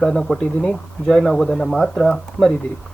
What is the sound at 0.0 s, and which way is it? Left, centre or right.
Speech, centre.